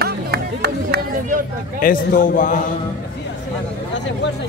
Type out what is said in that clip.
Esto va.